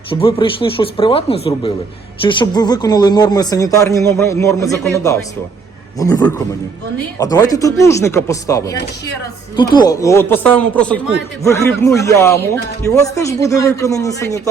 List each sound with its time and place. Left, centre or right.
0.1 s speech: centre